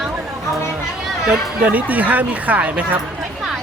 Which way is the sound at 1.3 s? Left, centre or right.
Right.